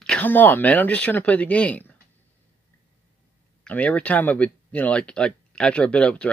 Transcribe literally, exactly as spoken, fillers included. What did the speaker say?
Come on, man. I'm just trying to play the game. I mean, every time I would, you know, like, like after a bit of